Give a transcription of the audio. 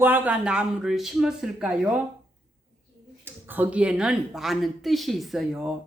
무화과 나무를 심었을까요? 거기에는 많은 뜻이 있어요.